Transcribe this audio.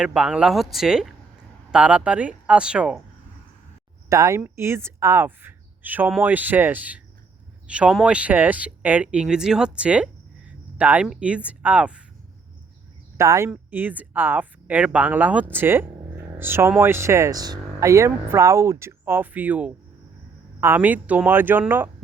এর বাংলা হচ্ছে তাড়াতাড়ি আসো। Time is up. সময় শেষ। সময় শেষ এর ইংরেজি হচ্ছে Time is up. Time is up এর বাংলা হচ্ছে সময় শেষ। I am proud of you. আমি তোমার জন্য।